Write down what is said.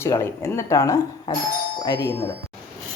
കളയും. എന്നിട്ടാണ് അത് അരിയുന്നത്.